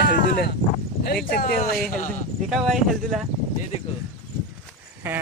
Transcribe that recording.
हल्दूला देख सकते हो भाई, हल्दू देखा भाई, हल्दूला। ये देखो।